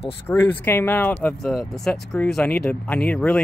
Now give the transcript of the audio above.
Screws came out of the set screws. I really